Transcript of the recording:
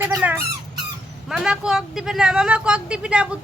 দেবে না মামা, কক দিবে না মামা, কক দিবি না।